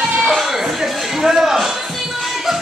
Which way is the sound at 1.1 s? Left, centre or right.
Centre.